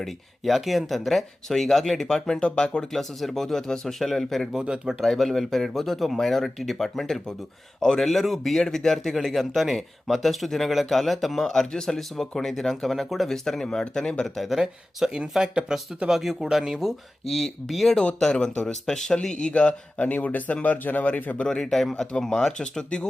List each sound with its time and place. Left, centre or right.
0.0 s a man's voice: centre
2.9 s a man's voice: centre
4.6 s speech: right
4.9 s a man's voice: centre
14.3 s a man's voice: centre
14.9 s speech: centre
16.0 s a man's voice: centre
18.2 s speech: centre
19.3 s speech: left
20.0 s speech: left
21.4 s speech: centre